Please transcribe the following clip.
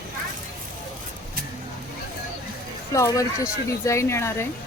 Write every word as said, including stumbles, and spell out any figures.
फ्लॉवरची अशी डिझाईन येणार आहे.